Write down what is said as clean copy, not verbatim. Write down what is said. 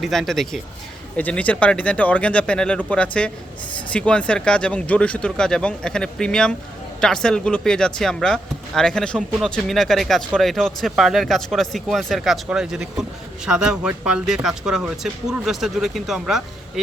ডিজাইনটা দেখি, এই যে নিচের পাড়ের ডিজাইনটা অর্গানজা প্যানেলের উপর আছে, সিকোয়েন্সের কাজ এবং জরি সুতোর কাজ, এবং এখানে প্রিমিয়াম টার্সেলগুলো পেয়ে যাচ্ছি আমরা। আর এখানে সম্পূর্ণ হচ্ছে মিনাকারি কাজ করা, এটা হচ্ছে পার্লের কাজ করা, সিকোয়েন্সের কাজ করা। এই যে দেখুন সাদা হোয়াইট পার্ল দিয়ে কাজ করা হয়েছে। পুরো ড্রেসটা জুড়ে কিন্তু আমরা এই